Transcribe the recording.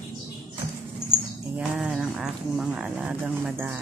Ayan, ang aking mga alagang mada.